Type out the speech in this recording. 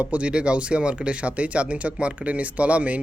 অপোজিটে গাউসিয়া মার্কেটের সাথেই চাঁদনি চক মার্কেটের নিচতলা মেইন।